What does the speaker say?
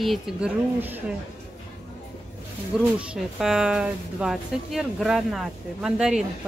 Есть груши. Груши по 20 лир, гранаты, мандарин по